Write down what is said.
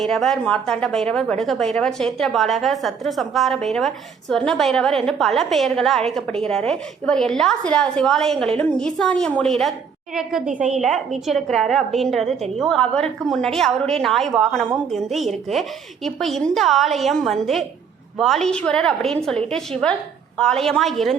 பைரவர், மார்த்தாண்ட பைரவர், வடுக பைரவர், சேத்திர பாலகர், சத்ரு சம்ஹார பைரவர், ஸ்வர்ண பைரவர் என்று பல பெயர்களை அழைக்கப்படுகிறார். இவர் எல்லா சிவாலயங்களிலும் ஈசானிய மூலையில் கிழக்கு திசையில் வீற்றிருக்கிறாரு அப்படின்றது தெரியும். அவருக்கு முன்னாடி அவருடைய நாய் வாகனமும் வந்து இருக்குது. இப்போ இந்த ஆலயம் வந்து வாலீஸ்வரர் அப்படின்னு சொல்லிட்டு சிவ ஆலயமாக.